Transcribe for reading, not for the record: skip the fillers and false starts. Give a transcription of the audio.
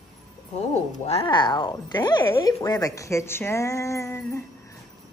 Oh, wow. Dave, we have a kitchen.